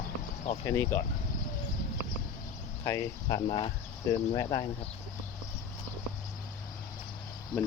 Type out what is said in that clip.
พอแค่นี้ก่อน ใครผ่านมาเดินแวะได้นะครับ